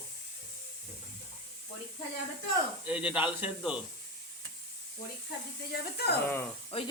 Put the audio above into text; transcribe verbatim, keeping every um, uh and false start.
পরীক্ষা যাবে তো? এই যে ডাল সেদ্ধ। পরীক্ষা দিতে যাবে তো? হ্যাঁ। ওই।